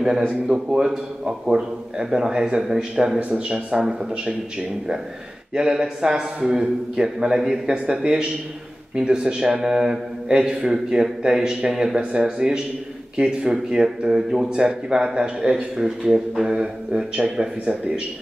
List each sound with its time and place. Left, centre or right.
0.3 s a man's voice: centre
3.2 s a man's voice: right; by 16.5 s centre
16.5 s a man's voice: centre